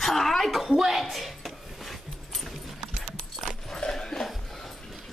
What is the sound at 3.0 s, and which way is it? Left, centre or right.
Keys jangling, centre.